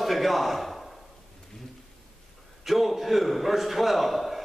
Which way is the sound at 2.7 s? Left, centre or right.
Centre.